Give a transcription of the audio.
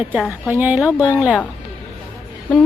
จ้ะพ่อใหญ่เราเบิ่งแล้ว มัน